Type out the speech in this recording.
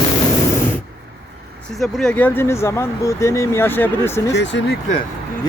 Siz de buraya geldiğiniz zaman bu deneyimi yaşayabilirsiniz. Kesinlikle.